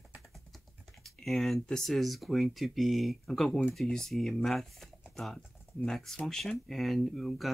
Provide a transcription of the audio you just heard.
And this is going to be, I'm going to use the math.max function, and we're